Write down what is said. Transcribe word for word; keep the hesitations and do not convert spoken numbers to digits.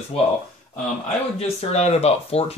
As well. Um, I would just start out at about fourteen.